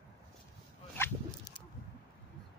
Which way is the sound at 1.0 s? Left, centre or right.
Centre.